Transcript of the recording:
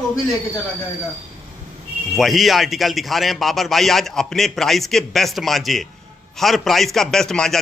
वो भी लेके चला जाएगा। वही आर्टिकल दिखा रहे हैं बाबर भाई आज अपने प्राइस के बेस्ट मांझे, हर प्राइस का बेस्ट मांझा।